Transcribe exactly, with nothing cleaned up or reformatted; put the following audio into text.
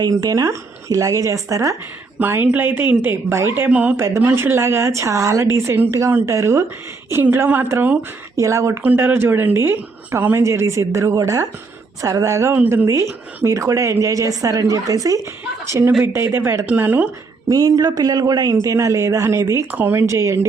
ఇంతేనా? ఇలాగే చేస్తారా? మా ఇంట్లో అయితే ఇంతే. బయటేమో పెద్ద మనుషుల్లాగా చాలా డీసెంట్గా ఉంటారు, ఇంట్లో మాత్రం ఎలా కొట్టుకుంటారో చూడండి. టామ్ అండ్ జెర్రీస్ ఇద్దరు కూడా సరదాగా ఉంటుంది. మీరు కూడా ఎంజాయ్ చేస్తారని చెప్పేసి చిన్న బిట్ అయితే పెడుతున్నాను. మీ ఇంట్లో పిల్లలు కూడా ఇంతేనా లేదా అనేది కామెంట్ చేయండి.